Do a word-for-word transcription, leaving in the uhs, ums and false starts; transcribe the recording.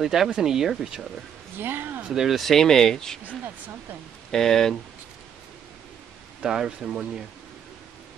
They died within a year of each other. Yeah. So they were the same age. Isn't that something? And died within one year.